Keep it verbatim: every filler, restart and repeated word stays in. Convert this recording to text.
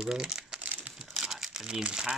About? I mean, the